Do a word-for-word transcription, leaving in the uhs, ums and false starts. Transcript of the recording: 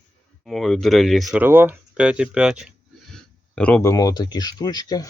Допомогою дрелі і сверла п'ять і п'ять робимо отакі штучки.